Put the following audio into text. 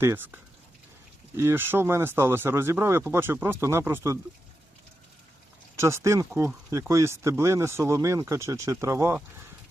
Тиск. І що в мене сталося? Розібрав, я побачив просто-напросто частинку якоїсь стеблини, соломинка чи трава.